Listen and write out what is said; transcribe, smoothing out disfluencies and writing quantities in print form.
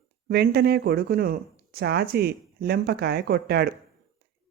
వెంటనే కొడుకును చాచి లెంపకాయ కొట్టాడు.